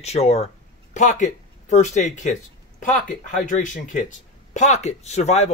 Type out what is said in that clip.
Your pocket first aid kits, pocket hydration kits, pocket survival.